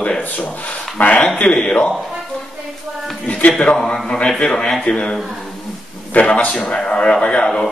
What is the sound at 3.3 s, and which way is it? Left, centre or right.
Speech, left.